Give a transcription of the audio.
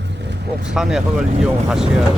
꼭 산의 흙을 이용하셔야.